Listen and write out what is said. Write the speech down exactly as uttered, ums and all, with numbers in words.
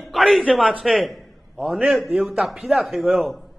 કળી જેવા છે. અને દેવતા ફિદા થઈ ગયો.